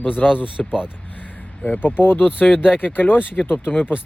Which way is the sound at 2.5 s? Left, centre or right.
Centre.